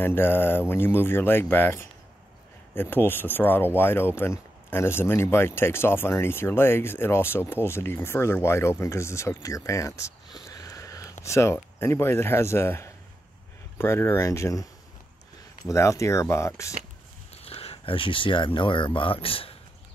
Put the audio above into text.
And when you move your leg back, it pulls the throttle wide open. And as the mini bike takes off underneath your legs, it also pulls it even further wide open because it's hooked to your pants. So anybody that has a Predator engine without the airbox, as you see, I have no airbox.